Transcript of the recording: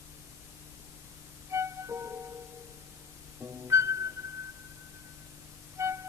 (no speech)